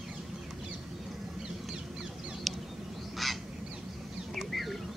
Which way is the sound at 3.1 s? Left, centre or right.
Centre.